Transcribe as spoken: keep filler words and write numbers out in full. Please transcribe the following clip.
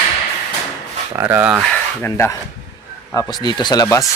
Para ganda. Tapos dito sa labas.